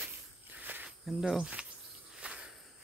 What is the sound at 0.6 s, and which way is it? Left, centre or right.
Cricket, right.